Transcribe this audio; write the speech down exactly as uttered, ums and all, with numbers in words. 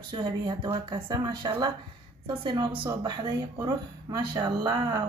Soo habiyey hadda waa kaasa, maasha Allah, saasay nooga soo baxday qurux, maasha Allah.